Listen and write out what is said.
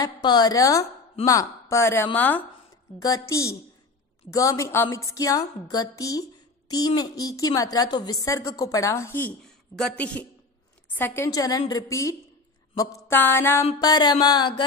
परमा, परमा गति, ग में अ मिक्स किया, गति, ती में ई की मात्रा तो विसर्ग को पढ़ा ही, गति ही। सेकंड चरण रिपीट, मुक्तानां परमा।